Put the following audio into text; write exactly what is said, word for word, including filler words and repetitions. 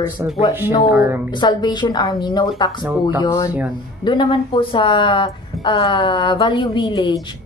Salvation no, Army. Salvation Army, no tax po No tax yun. yun. Doon naman po sa ah, Value Village,